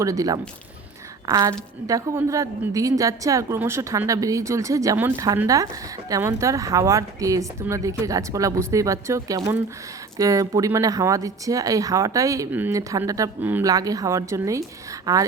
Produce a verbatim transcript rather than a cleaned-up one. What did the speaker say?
করে দিলাম। আর দেখো বন্ধুরা, দিন যাচ্ছে আর ক্রমশ ঠান্ডা বেড়েই চলছে। যেমন ঠান্ডা তেমন তার হাওয়ার তেজ। তোমরা দেখে গাছপালা বুঝতেই পারছো কেমন পরিমাণে হাওয়া দিচ্ছে। এই হাওয়াটাই ঠান্ডাটা লাগে হাওয়ার জন্যেই। আর।